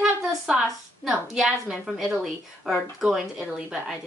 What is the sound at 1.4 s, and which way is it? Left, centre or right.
Speech, centre.